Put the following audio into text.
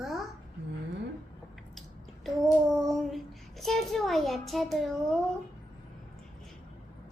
또 채소와 야채도.